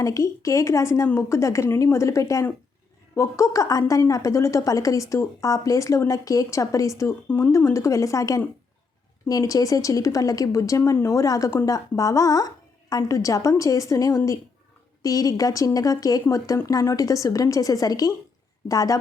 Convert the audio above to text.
తనకి కేక్ రాసిన ముక్కు దగ్గర నుండి మొదలుపెట్టాను. ఒక్కొక్క అందాన్ని నా పెదవులతో పలకరిస్తూ ఆ ప్లేస్లో ఉన్న కేక్ చప్పరిస్తూ ముందు ముందుకు వెళ్ళసాగాను. నేను చేసే చిలిపి పనులకి బుజ్జమ్మ నోరు ఆగకుండా బావా అంటూ జపం చేస్తూనే ఉంది. తీరిగ్గా చిన్నగా కేక్ మొత్తం నా నోటితో శుభ్రం చేసేసరికి దాదాపు.